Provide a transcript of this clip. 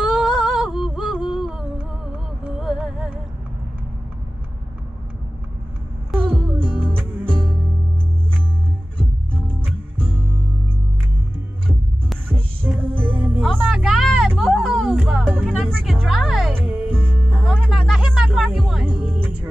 Oh my God, move! Can I freaking drive? Go hit my car if you want.